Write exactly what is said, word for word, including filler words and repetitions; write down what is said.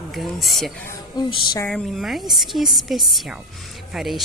Elegância, um charme mais que especial. Para